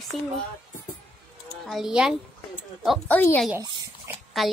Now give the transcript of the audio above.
Sini. Kalian, oh iya guys.